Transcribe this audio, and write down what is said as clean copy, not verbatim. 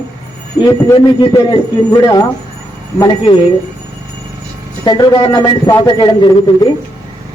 ఈ PMEGP అనే scheme కూడా మనకి central government sponsor చేయడం జరుగుతుంది.